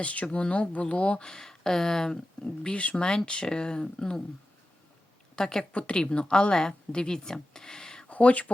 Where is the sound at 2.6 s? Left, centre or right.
Left.